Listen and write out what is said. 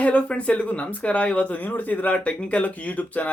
Hello friends, ಎಲ್ರಿಗೂ ನಮಸ್ಕಾರ. ಇವತ್ತು ನೀವು ನೋಡ್ತಿದ್ದೀರಾ technical YouTube channel.